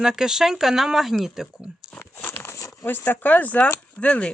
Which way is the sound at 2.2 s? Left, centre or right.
Left.